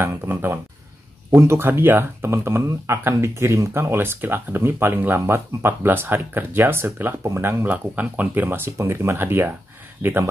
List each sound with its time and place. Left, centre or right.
0.0 s speech: right
7.6 s speech: centre